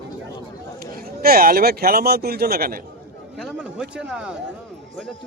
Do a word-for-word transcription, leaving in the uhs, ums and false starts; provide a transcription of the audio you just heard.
এ আলী ভাই, খেলা মাল তুলছো না কেন? খেলা মাল হচ্ছে না। হলে।